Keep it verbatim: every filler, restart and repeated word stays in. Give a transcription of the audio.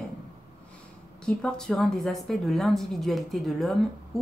Qui porte sur un des aspects de l'individualité de l'homme.